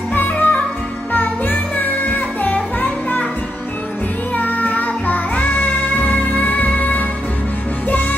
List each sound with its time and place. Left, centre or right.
0.1 s music: left
4.4 s music: left